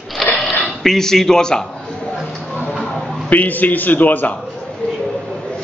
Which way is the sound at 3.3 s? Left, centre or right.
Left.